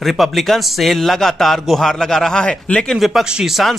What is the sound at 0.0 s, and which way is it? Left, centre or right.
Speech, centre.